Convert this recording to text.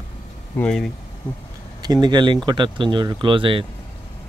ఇది కిందికి వెళ్ళి ఇంకోటి వస్తుంది చూడు, క్లోజ్ అయ్యేది.